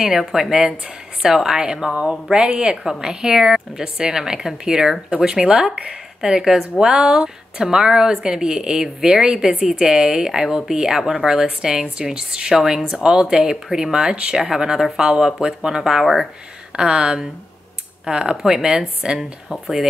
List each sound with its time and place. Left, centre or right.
0.0 s a woman's voice: centre